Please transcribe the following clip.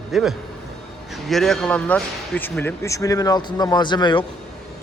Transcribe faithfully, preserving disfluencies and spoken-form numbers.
Değil mi? Şu geriye kalanlar üç milim. üç milimin altında malzeme yok.